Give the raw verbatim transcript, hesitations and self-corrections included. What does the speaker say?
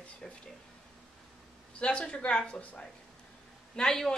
fifty. So that's what your graph looks like. Now you want